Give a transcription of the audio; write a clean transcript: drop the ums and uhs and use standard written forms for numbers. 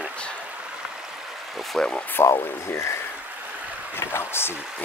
Hopefully I won't fall in here. I don't see